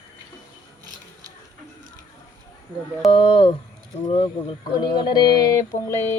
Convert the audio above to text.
ஓ பொங்கலோ பொங்கல். கொடி வளரே பொங்கலே.